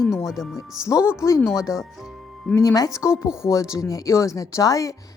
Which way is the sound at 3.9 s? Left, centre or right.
Left.